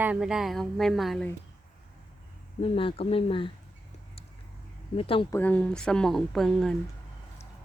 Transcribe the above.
ได้ไม่ได้เอาไม่มาเลย ไม่มาก็ไม่มา ไม่ต้องเปลืองสมองเปลืองเงิน